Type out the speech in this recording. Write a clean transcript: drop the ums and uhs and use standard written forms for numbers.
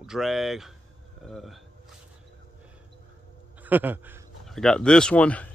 Drag. I got this one.